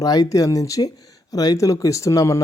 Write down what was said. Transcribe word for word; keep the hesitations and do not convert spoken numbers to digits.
రాయితీ అందించి రైతులకు ఇస్తున్నామన్నారు.